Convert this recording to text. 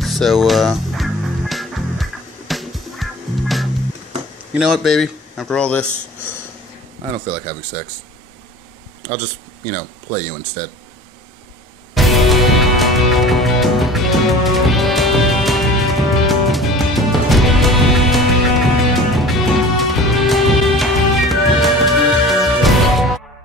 So, you know what, baby? After all this, I don't feel like having sex. I'll just, play you instead.